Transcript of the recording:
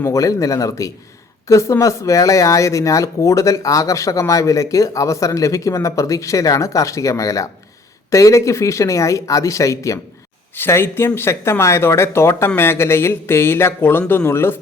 മുകളിൽ നിലനിർത്തി. ക്രിസ്മസ് വേളയായതിനാൽ കൂടുതൽ ആകർഷകമായ വിലയ്ക്ക് അവസരം ലഭിക്കുമെന്ന പ്രതീക്ഷയിലാണ് കാർഷിക മേഖല. തേയിലയ്ക്ക് ഭീഷണിയായി അതിശൈത്യം. ശൈത്യം ശക്തമായതോടെ തോട്ടം മേഖലയിൽ തേയില കൊളുന്തുനുള്ള്.